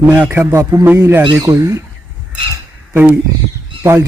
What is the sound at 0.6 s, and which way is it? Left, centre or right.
Speech, right.